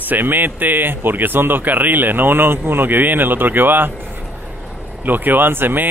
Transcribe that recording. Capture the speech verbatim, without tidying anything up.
Se mete, porque son dos carriles, ¿no? Uno, uno que viene, el otro que va. Los que van se meten.